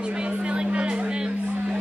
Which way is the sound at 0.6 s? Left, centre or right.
Right.